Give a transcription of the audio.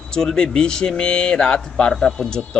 চলবে 20শে মে রাত 12টা পর্যন্ত।